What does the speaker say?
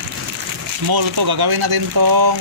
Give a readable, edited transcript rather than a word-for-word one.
Small to, gagawin natin tong